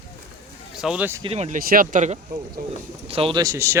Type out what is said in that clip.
1400 किती म्हटले? 76 का? 1400.